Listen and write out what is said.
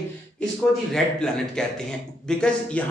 इसको जी red planet कहते हैं, because यहाँ।